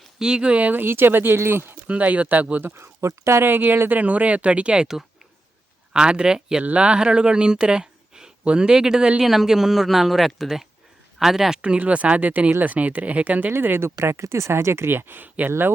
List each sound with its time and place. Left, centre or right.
0.2 s speech: right
0.5 s speech: right
0.9 s speech: right
1.9 s speech: right
3.3 s speech: right
3.9 s speech: right
5.9 s speech: right
9.2 s speech: centre
11.8 s speech: right
12.5 s speech: right
13.5 s speech: right